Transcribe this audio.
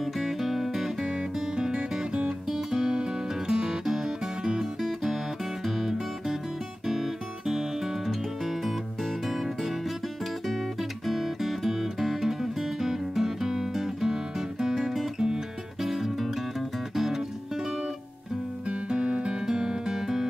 (no speech)